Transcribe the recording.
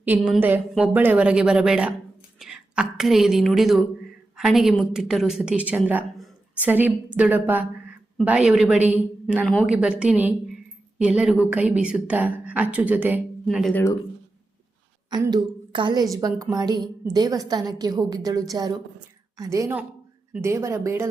ಇನ್ಮುಂದೆ ಒಬ್ಬಳೇ ಹೊರಗೆ ಬರಬೇಡ. ಅಕ್ಕರೆಯದಿ ನುಡಿದು ಹಣೆಗೆ ಮುತ್ತಿಟ್ಟರು ಸತೀಶ್ಚಂದ್ರ. ಸರಿ ದೊಡ್ಡಪ್ಪ, ಬಾಯ್ ಎವ್ರಿಬಡಿ, ನಾನು ಹೋಗಿ ಬರ್ತೀನಿ. ಎಲ್ಲರಿಗೂ ಕೈ ಬೀಸುತ್ತಾ ಅಚ್ಚು ಜೊತೆ ನಡೆದಳು. ಅಂದು ಕಾಲೇಜ್ ಬಂಕ್ ಮಾಡಿ ದೇವಸ್ಥಾನಕ್ಕೆ ಹೋಗಿದ್ದಳು ಚಾರು. ಅದೇನೋ ದೇವರ ಬೇಡಲು.